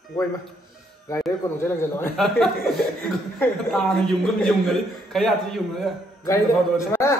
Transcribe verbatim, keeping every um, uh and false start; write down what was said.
ꯒꯣꯏꯃ ꯒꯥꯔꯤꯗ ꯀꯣꯅꯨꯡ ꯂꯪꯁꯤꯜꯂꯣ। ꯇꯥꯅ ꯌꯨꯡꯒꯨꯝ ꯌꯨꯡꯉꯗꯤ ꯈꯌꯥꯠꯁꯤ ꯌꯨꯡꯉꯒ ꯒꯥꯔꯤꯗ ꯁꯨꯃꯥꯏꯅ।